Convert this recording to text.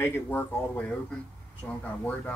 Make it work all the way open, so I don't gotta worry about.